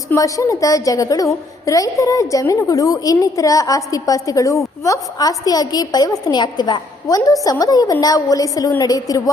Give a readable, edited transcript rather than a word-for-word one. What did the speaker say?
ಸ್ಮಶಾನದ ಜಾಗಗಳು, ರೈತರ ಜಮೀನುಗಳು, ಇನ್ನಿತರ ಆಸ್ತಿಪಾಸ್ತಿಗಳು ವಕ್ಫ್ ಆಸ್ತಿಯಾಗಿ ಪರಿವರ್ತನೆಯಾಗ್ತಿವೆ. ಒಂದು ಸಮುದಾಯವನ್ನ ಓಲೈಸಲು ನಡೆಯುತ್ತಿರುವ.